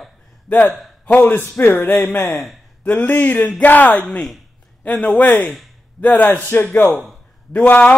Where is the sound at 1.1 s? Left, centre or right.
Left.